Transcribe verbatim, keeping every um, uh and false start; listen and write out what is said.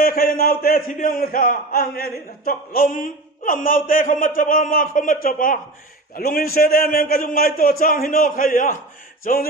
Khai nau te thi biang kha ang en in top lom lam nau te kho ma chapa ma kho ma chapa lungin se de mem ka jung ngai to chang hino khaya chong.